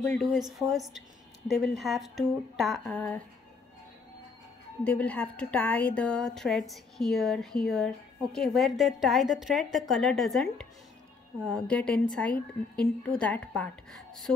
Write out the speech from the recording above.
Will do is first they will have to tie the threads here, here. Okay, where they tie the thread, the color doesn't get inside into that part. So.